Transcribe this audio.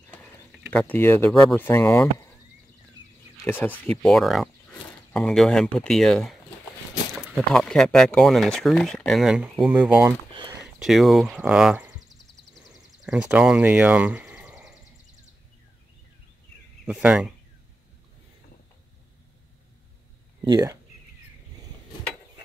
Got the rubber thing on. Guess that's to keep water out. I'm gonna go ahead and put the top cap back on and the screws, and then we'll move on to installing the thing. Yeah.